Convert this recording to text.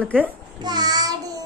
உங்களுக்கு? காடு.